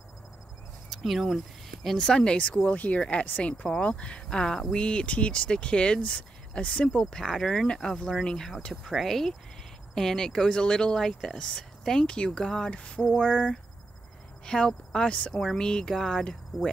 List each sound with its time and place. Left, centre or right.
1.0 s speech: centre
2.2 s speech: left
3.6 s speech: centre